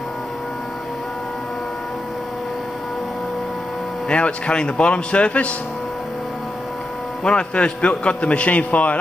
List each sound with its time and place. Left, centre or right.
4.1 s a man's voice: centre
7.2 s a man's voice: centre